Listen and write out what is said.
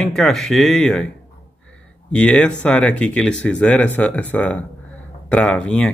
Encaixei, aí. E essa área aqui que eles fizeram, essa travinha.